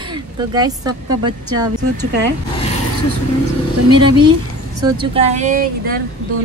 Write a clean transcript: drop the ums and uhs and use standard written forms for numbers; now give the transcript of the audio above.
तो गाइस सबका बच्चा सो चुका है, तो मेरा भी सो चुका है। इधर दो।